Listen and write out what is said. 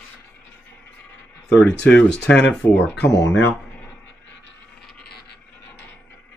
32 is 10 and 4. Come on now.